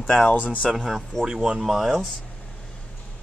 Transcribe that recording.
1,741 miles.